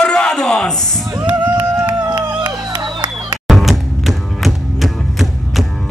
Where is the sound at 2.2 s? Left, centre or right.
Right.